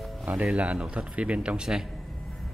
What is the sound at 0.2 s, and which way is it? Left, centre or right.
Music, right.